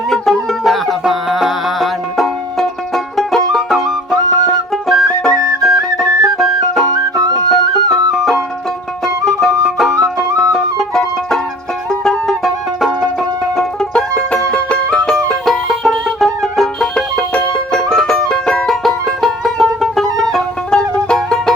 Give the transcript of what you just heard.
কুনাবান।